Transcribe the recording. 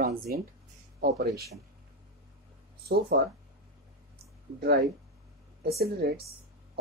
Transient operation. So far, drive accelerates.